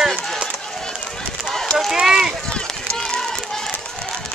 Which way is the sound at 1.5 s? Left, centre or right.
Centre.